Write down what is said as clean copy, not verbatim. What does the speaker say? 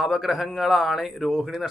പാപഗ്രഹങ്ങളാണ് Rohini.